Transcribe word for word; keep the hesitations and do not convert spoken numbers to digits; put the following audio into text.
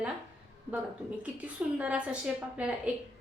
बघा तुम्ही किती सुंदर असा शेप आपल्याला एक.